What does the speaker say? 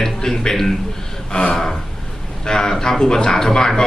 ซึ่งเป็น ถ้าพูดภาษาชาวบ้านก็